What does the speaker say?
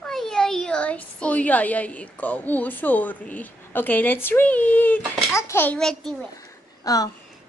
Ay, Oh, yeah, ikaw. Oh, sorry. Okay, let's read. Okay, let's do it. Oh.